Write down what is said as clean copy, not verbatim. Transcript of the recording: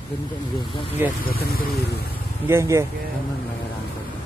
Nggih. Mboten keliru. Nggih. Sampeyan bayar angkot.